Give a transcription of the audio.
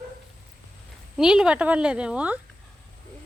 నీళ్ళు పెట్టబడలేదేమో.